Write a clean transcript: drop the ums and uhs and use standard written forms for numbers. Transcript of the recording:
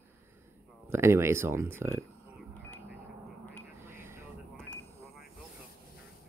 But anyway, it's on, so.